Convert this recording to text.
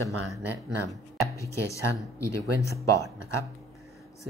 จะมาแนะนำแอปพลิเคชัน Eleven Sport นะครับ